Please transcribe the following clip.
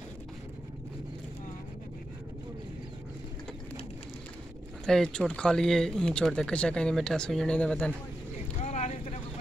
تے اے چوٹ خالی ہے، ایں چوٹ تے کشا کائنی ٻیٹھا، سنڄݨیندے ودن۔